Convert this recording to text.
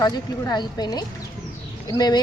ప్రాజెక్టులు కూడా ఆగిపోయినాయి. మేము.